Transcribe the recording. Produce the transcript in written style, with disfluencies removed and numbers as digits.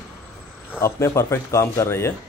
Up में perfect काम कर रही है।